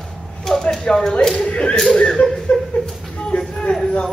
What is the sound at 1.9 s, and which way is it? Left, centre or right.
Chuckle, left.